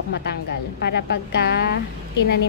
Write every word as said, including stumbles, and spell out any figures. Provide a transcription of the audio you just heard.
Matanggal. Para pagka tinanim